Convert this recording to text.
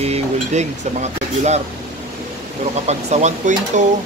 welding sa mga tubular. Pero kapag sa 1.2,